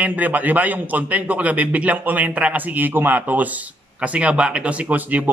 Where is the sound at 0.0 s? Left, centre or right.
Right.